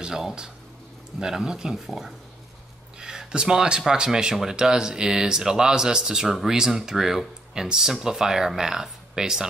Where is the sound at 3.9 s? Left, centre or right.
Centre.